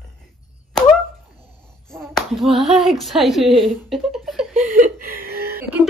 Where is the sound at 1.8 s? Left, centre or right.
Centre.